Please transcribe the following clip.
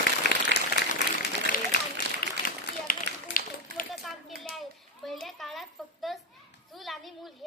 आणि स्त्री यांना शिकून खूप मोठं काम केले आहे. पहिल्या काळात फक्त चूल आणि मूल हे.